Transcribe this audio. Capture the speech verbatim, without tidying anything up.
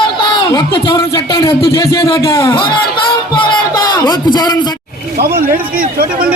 వక్ఫ్ సవరణ చట్టాన్ని రద్దు చేసేదాకా, వక్ఫ్ సవరణ చట్టం. బాబు, లేడీస్ కి చోటు.